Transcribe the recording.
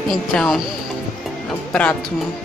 Então, o prato.